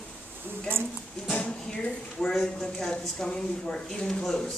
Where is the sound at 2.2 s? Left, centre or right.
Centre.